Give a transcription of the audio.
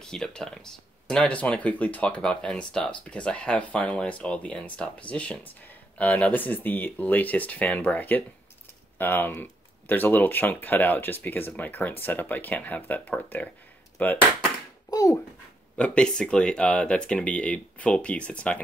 Heatup times. So now I just want to quickly talk about end stops, because I have finalized all the end stop positions. Now this is the latest fan bracket. There's a little chunk cut out just because of my current setup. I can't have that part there. But, whoa! But basically, that's going to be a full piece. It's not going